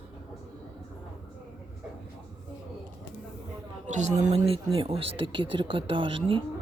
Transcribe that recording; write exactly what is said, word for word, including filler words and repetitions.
Різноманітні ось такі трикотажні.